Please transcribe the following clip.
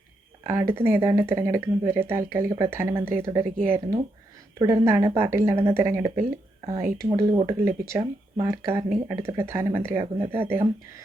അടുത്ത നേതാവിനെ തിരഞ്ഞെടുക്കുന്നതുവരെ താൽക്കാലിക പ്രധാനമന്ത്രിയായി തുടരുകയായിരുന്നു. തുടർന്നാണ് പാർട്ടിയിൽ നടന്ന തെരഞ്ഞെടുപ്പിൽ ഏറ്റവും കൂടുതൽ വോട്ടുകൾ ലഭിച്ച മാർക്ക് കാർണി അടുത്ത പ്രധാനമന്ത്രിയാകുന്നത്. അദ്ദേഹം